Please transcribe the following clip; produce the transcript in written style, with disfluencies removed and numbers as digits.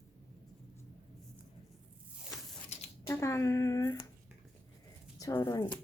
짜잔! 초롱이.